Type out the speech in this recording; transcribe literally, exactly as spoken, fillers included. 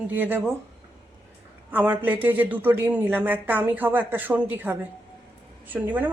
দিয়ে দেব। আমার প্লেটে যে দুটো ডিম নিলাম, একটা আমি খাবো, একটা সন্টি খাবে। সন্টি মানে।